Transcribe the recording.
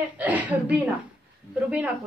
Rubina, Rubina को।